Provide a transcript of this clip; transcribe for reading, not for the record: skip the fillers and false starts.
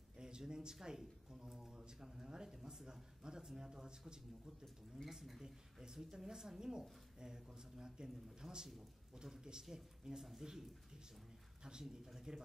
10年近いこの時間が流れてますが、まだ爪痕はあちこちに残ってると思いますので、そういった皆さんにも、この里見八犬伝の魂をお届けして、皆さんぜひ劇場でね、楽しんでいただければ。